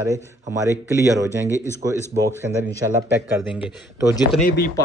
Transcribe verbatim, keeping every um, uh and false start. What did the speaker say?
सारे हमारे क्लियर हो जाएंगे। इसको इस बॉक्स के अंदर इंशाल्लाह पैक कर देंगे। तो जितने भी।